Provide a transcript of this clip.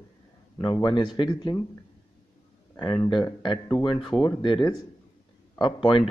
Now 1 is fixed link, and at 2 and 4 there is a point.